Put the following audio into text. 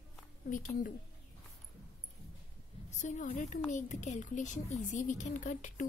We can do. So in order to make the calculation easy, we can cut two